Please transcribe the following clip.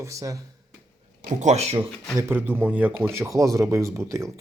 Все. Поки що не придумав ніякого чохла, зробив з бутилки.